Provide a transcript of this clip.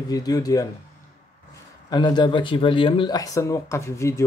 الفيديو ديالنا. أنا دابا كيبان ليا من الأحسن نوقف الفيديو.